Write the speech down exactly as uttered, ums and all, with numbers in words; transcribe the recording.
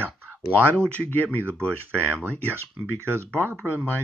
Why don't you get me the Bush family? Yes, because Barbara and my